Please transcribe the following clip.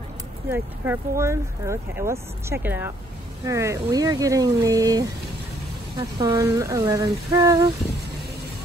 You like the purple one? Okay, let's check it out. All right, we are getting the iPhone 11 Pro.